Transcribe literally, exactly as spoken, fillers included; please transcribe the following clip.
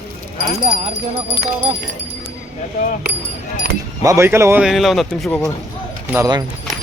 ಬಾ, ಬೈಕಲ್ಲೇ ಹೋಗೋದು ಏನಿಲ್ಲ, ಒಂದು ಹತ್ತು ನಿಮಿಷಕ್ಕೆ ಹೋಗೋದು, ಒಂದು ಅರ್ಧ ಗಂಟೆ.